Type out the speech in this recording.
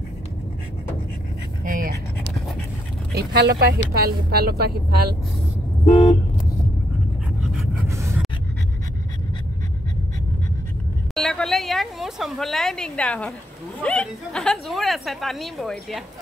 সেয়া ইফালৰ পৰা সিফাল, সিফালৰ পৰা সিফাল। ক'লে ইয়াক মোৰ চম্ভলাই দিগদাৰ হয়। জোৰ আছে, টানিব এতিয়া।